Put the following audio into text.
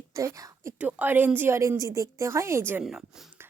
একটু orangey orangey দেখতে হয় এই জন্য।